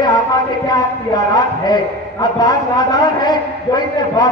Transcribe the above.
आका के क्या अख्तियारात है। अब्बास नादान है जो इतने।